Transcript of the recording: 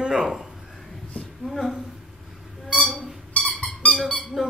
No. No. No. No.